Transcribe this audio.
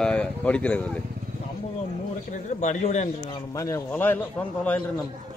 ಹೊಡಿತೀರಾ ಇದರಲ್ಲಿ? ನಮ್ಮದು 3 ಎಕರೆ ಇದ್ರೆ ಬಾಡಿಗೆ ಹೊಡ್ಯಾನ್ರಿ. ನಾನು ಮನೆ ಹೊಲ ಇಲ್ಲ, ಸ್ವಂತ ಹೊಲ ಇಲ್ರಿ ನಮ್ದು.